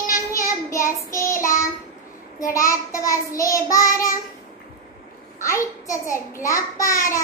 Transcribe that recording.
नाही अभ्यास केला. घड्याळात वाजले 12, आईचा चढला पारा.